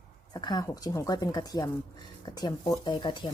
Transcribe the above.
สักห้าหกชิ้นของก้อยเป็นกระเทียม กระเทียมโปเอยกระเทียม